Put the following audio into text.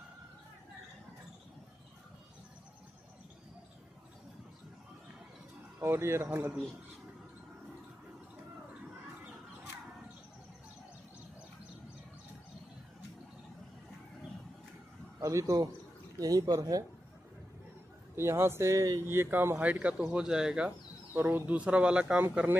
और ये रहा नदी। अभी तो यहीं पर है, तो यहाँ से ये काम हाइट का तो हो जाएगा, और वो दूसरा वाला काम करने।